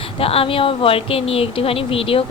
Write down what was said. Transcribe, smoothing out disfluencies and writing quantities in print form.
তো আমি আমার বরকে নিয়ে একটুখানি ভিডিও।